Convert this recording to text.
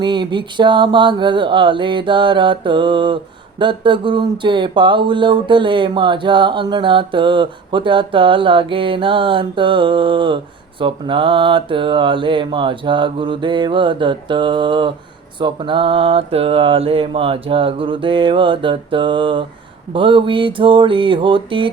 भिक्षा मागत आले दारात, दत्तगुरूंचे पाऊल उठले माझ्या अंगणात, होत्याचा लागे अंत. स्वप्नात आले माझ्या गुरुदेव दत्त, स्वप्नात आले माझ्या गुरुदेव दत्त. भगवी झोळी होती.